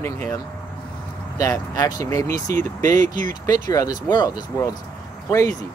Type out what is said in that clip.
Him that actually made me see the big, huge picture of this world. This world's crazy.